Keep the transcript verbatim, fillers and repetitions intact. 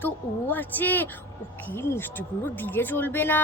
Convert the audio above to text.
তো ও আছে, ওকে মিষ্টিগুলো দিলে চলবে না।